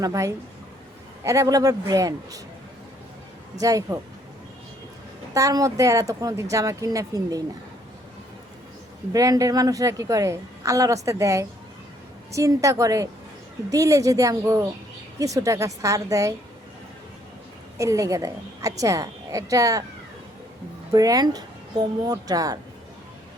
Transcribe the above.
না ভাই, এরা বলে আবার ব্র্যান্ড। যাই হোক, তার মধ্যে এরা তো কোনোদিন জামা কিনা ফিনদেই না। ব্র্যান্ডের মানুষরা কি করে, আল্লাহর রাস্তে দেয়, চিন্তা করে দিলে যদি আমগো কিছু টাকা ছাড় দেয়, এর লেগে দেয়। আচ্ছা, একটা ব্র্যান্ড প্রমোটার।